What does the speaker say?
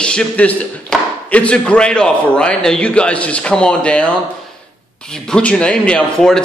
Ship this. It's a great offer, right? Now you guys just come on down, put your name down for it.